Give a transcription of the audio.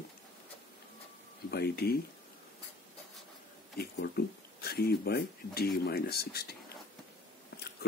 By d equal to 3 by d minus 16.